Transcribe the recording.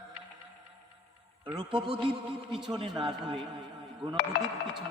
রূপবতীর পিছনে না ঘুরে গুণবতীর পিছনে।